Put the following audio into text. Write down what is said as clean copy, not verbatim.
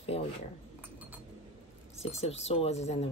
Failure. Six of Swords is in the